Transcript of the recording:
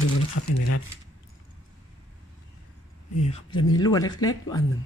ดูนะครับเห็นไหมครับ นี่ครับจะมีลวดเล็กๆอยู่อันหนึ่ง